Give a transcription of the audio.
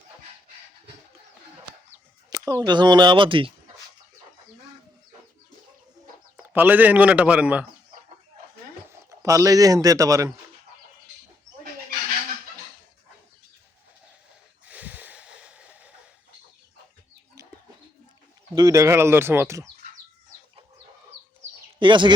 আমার কাছে মনে হয় আবাতি। পারলে যে হেন একটা পারেন মা, পারলে যে হেনতে একটা পারেন। দুইটা ঘাড়াল ধরছে মাত্র। ঠিক আছে।